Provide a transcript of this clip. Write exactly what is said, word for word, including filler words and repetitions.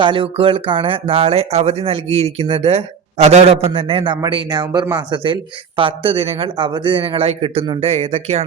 താലൂക്കുകൾക്കാണ് നാളെ അവധി നൽകിയിരിക്കുന്നത്. അതോടൊപ്പം തന്നെ നമ്മുടെ ഈ നവംബർ മാസത്തിൽ പത്ത് ദിനങ്ങൾ അവധി ദിനങ്ങളായി കിട്ടുന്നുണ്ട്. ഏതൊക്കെയാണ്?